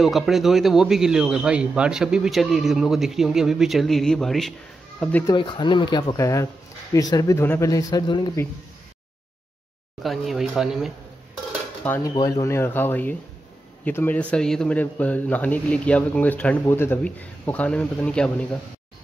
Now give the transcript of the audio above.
वो कपड़े धोए थे वो भी गीले हो गए भाई। बारिश अभी भी चल रही है, तुम लोगों को दिख रही होंगी, अभी भी चल रही है बारिश। अब देखते भाई खाने में क्या पका है यार। फिर सर भी धोना, पहले सर धोने के भी पका नहीं है भाई। खाने में पानी बॉयल होने रखा हुआ है। ये तो मेरे सर, ये तो मेरे नहाने के लिए किया हुआ है क्योंकि ठंड बहुत है तभी। वो खाने में पता नहीं क्या बनेगा।